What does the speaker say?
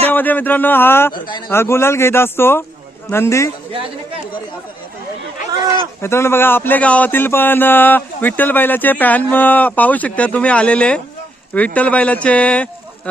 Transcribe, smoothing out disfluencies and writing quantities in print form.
त्यामध्ये मित्रांनो हा गुलाल घेत असतो नंदी. मित्रांनो बघा, आपल्या गावातील पण विठ्ठल बैलाचे फॅन पाहू शकता तुम्ही आलेले विठ्ठल बैलाचे.